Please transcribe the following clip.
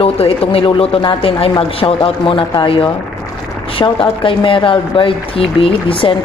Luto itong niluluto natin ay mag-shoutout muna tayo. Shoutout kay Meral Bird TV, Decent.